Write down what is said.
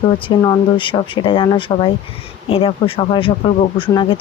হচ্ছে নন্দ উৎসব, সেটা জানো সবাই। এই দেখো সকাল সকাল গোপুসোনাকে।